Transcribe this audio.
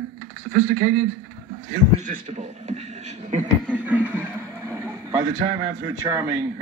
Sophisticated, irresistible. By the time I'm through charming